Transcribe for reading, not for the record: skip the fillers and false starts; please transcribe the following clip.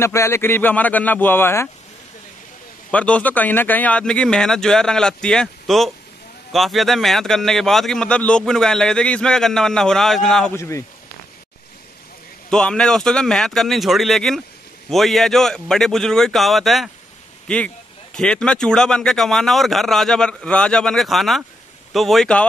अप्रैल के करीब का हमारा गन्ना बुआ हुआ है। पर दोस्तों कहीं ना कहीं आदमी की मेहनत जो है रंग लाती है। तो काफ़ी ज़्यादा मेहनत करने के बाद कि मतलब लोग भी कहने लगे थे कि इसमें क्या गन्ना वन्ना होना, इसमें ना हो कुछ भी। तो हमने दोस्तों से मेहनत करनी छोड़ी, लेकिन वही है जो बड़े बुजुर्गों की कहावत है कि खेत में चूड़ा बन के कमाना और घर राजा बन के खाना, तो वही कहावत।